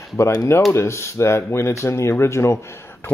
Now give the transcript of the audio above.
But I notice that when it's in the original